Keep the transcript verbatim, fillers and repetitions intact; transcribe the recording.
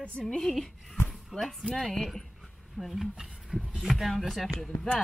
To me last night when she found us after the vet.